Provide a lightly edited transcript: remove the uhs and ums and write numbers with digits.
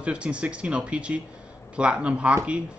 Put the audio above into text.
15-16 O-Pee-Chee Platinum Hockey.